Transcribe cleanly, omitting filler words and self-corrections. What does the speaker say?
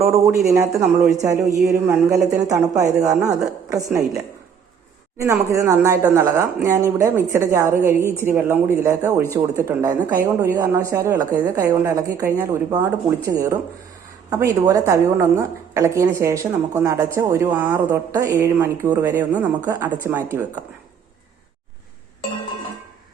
കൂടി ഇതിനകത്ത് നമ്മൾ ഒഴിച്ചാലും ഈ ഒരു മൺകലത്തിന് തണുപ്പായത് കാരണം അത് പ്രശ്നമില്ല. ഇനി നമുക്കിത് നന്നായിട്ടൊന്ന് ഇളകാം. ഞാനിവിടെ മിക്സിയുടെ ജാറ് കഴുകി ഇച്ചിരി വെള്ളം കൂടി ഇതിലേക്ക് ഒഴിച്ചു കൊടുത്തിട്ടുണ്ടായിരുന്നു. കൈകൊണ്ട് ഒരു കാരണവശാലും ഇളക്കരുത്. കൈകൊണ്ട് ഇളക്കി കഴിഞ്ഞാൽ ഒരുപാട് പുളിച്ച് കയറും. അപ്പോൾ ഇതുപോലെ തവി കൊണ്ടൊന്ന് ഇളക്കിയതിന് ശേഷം നമുക്കൊന്ന് അടച്ച് ഒരു 6 തൊട്ട് 7 മണിക്കൂർ വരെ ഒന്ന് നമുക്ക് അടച്ച് മാറ്റി വെക്കാം.